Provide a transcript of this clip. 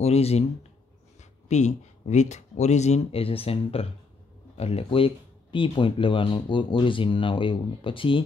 Origin P with origin as a center, એટલે કોઈ એક પી પોઈન્ટ લેવાનું, ઓરિજિન ના હોય એવું. પછી.